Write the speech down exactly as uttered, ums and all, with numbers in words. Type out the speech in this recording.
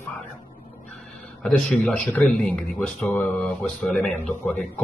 Fare. Adesso io vi lascio tre link di questo, questo elemento qua che.